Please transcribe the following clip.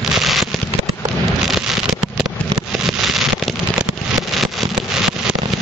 (no speech)